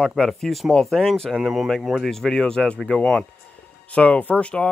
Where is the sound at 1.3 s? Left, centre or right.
Centre.